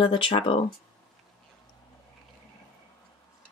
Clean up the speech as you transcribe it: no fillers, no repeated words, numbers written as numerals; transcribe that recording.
Another treble.